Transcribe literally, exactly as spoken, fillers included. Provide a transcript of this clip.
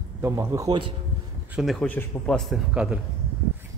Тома, виходь, якщо не хочеш попасти в кадр.